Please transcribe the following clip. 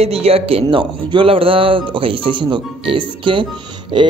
Diga que no. Yo la verdad, ok, está diciendo es que...